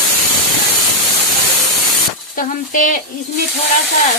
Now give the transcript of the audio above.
तो हम इसमें थोड़ा सा